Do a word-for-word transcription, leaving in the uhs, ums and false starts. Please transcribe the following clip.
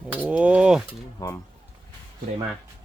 โอ้ หอม ผู้ใดมา